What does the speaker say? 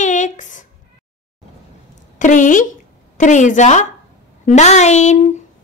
6. 3 threes are 9.